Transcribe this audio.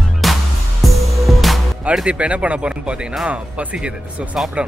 அடுத்து இப்போ என்ன பண்ண போகிறேன்னு பார்த்தீங்கன்னா பசிக்குது, ஸோ சாப்பிடணும்.